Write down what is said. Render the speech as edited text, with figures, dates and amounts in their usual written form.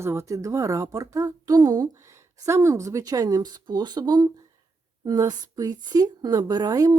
Два рапорта, тому самим звичайним способом на спиці набираємо.